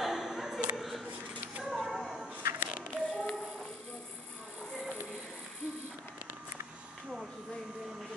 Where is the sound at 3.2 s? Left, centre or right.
Centre.